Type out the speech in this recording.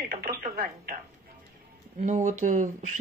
Там просто занято. Ну вот.